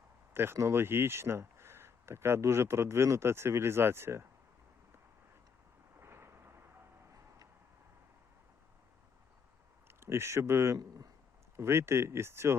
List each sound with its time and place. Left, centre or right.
0.3 s speech: right
6.0 s a sound: right
10.0 s speech: right
10.8 s speech: right
11.5 s speech: right